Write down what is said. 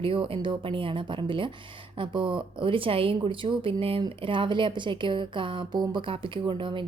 എന്തോ പണിയാണ് പറമ്പിൽ. അപ്പോൾ ഒരു ചായയും കുടിച്ചു. പിന്നെ രാവിലെ അപ്പച്ചയ്ക്ക് പോകുമ്പോൾ കാപ്പിക്ക് കൊണ്ടുപോകാൻ വേണ്ടി.